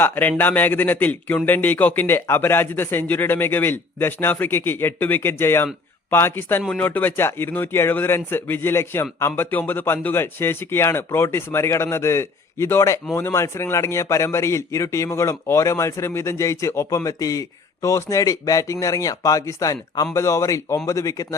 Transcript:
രണ്ടാം ഏകദിനത്തിൽ ക്വിന്റൺ ഡീകോക്കിന്റെ അപരാജിത സെഞ്ചുറിയുടെ മികവിൽ ദക്ഷിണാഫ്രിക്കയ്ക്ക് 8 വിക്കറ്റ് ജയം. പാകിസ്ഥാൻ മുന്നോട്ട് വെച്ച 270 റൺസ് വിജയലക്ഷ്യം 59 പന്തുകൾ ശേഷിക്കെയാണ് പ്രോട്ടീസ് മറികടന്നത്. ഇതോടെ 3 മത്സരങ്ങളടങ്ങിയ പരമ്പരയിൽ ഇരു ടീമുകളും ഓരോ മത്സരം വീതം ജയിച്ച് ഒപ്പമെത്തി. ടോസ് നേടി ബാറ്റിംഗിനിറങ്ങിയ പാകിസ്ഥാൻ 50 ഓവറിൽ 9 വിക്കറ്റ്.